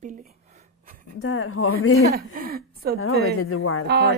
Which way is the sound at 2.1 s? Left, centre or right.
Right.